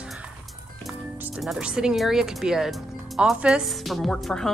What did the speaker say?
Just another sitting area, could be an office from work for home.